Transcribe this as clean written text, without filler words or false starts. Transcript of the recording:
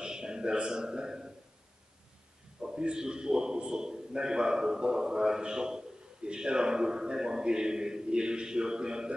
Emberszentnek, a Krisztus korpuszok megváltó parafrázisa és elrangolt evangéliumi Jézus története.